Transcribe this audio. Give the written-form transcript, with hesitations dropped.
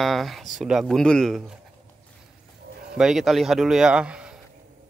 Sudah gundul. Baik, kita lihat dulu ya.